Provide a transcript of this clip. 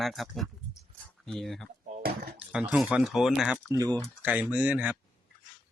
นะครับผม นี่นะครับ control นะครับ อยู่ไกลมือนะครับ